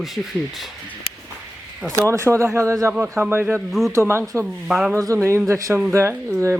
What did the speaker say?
ভুসি ফিড। আচ্ছা, অনেক সময় দেখা যায় যে আপনার খামারিরা দ্রুত মাংস বাড়ানোর জন্য ইনজেকশন দেয়, যে।